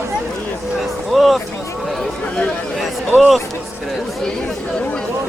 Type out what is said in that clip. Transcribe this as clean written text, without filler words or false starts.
Христос воскрес! Христос воскрес!